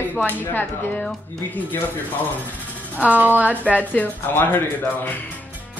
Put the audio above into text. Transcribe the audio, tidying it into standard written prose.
One you have to do. We can give up your phone. Oh, that's bad too. I want her to get that one.